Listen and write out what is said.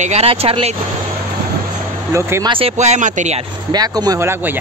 Llegar a echarle lo que más se pueda de material. Vea cómo dejó la huella.